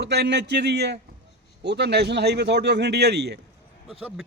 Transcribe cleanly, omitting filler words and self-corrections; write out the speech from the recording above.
تاں N H A دی ہے، اوہ تاں National Highway Authority of India دی ہے۔ سب۔